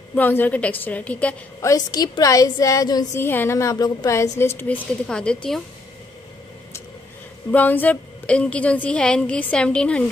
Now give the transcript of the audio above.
Bronzer का texture है, ठीक है। और इसकी प्राइस है जो सी है ना, मैं आप लोगों को प्राइस लिस्ट भी इसकी दिखा देती हूँ। ब्राउन्जर इनकी जो सी है इनकी 1700।